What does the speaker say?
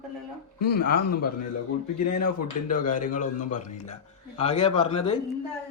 അതൊന്നും പറഞ്ഞില്ല. കുളിപ്പിക്കുന്നതിനോ ഫുഡിന്റെയോ കാര്യങ്ങളോ ഒന്നും പറഞ്ഞില്ല. ആകെ പറഞ്ഞത്.